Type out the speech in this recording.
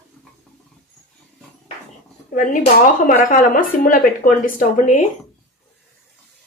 ఇవన్నీ బాగా మరకాలమ్మా. సిమ్లో పెట్టుకోండి స్టవ్ని.